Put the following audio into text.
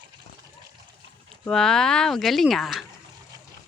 Wow, galing ah.